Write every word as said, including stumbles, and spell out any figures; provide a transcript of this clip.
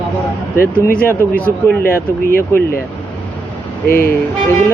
তো তুমি যে এত কিছু করলে, এত ইয়ে করলে, এই এগুলো।